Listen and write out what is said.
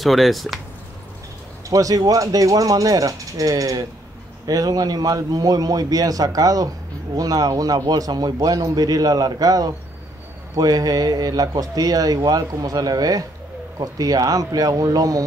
Sobre este. Pues igual, de igual manera, es un animal muy muy bien sacado, una bolsa muy buena, un viril alargado, pues la costilla igual como se le ve, costilla amplia, un lomo.